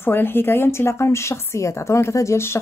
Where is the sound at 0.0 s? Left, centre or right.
Left.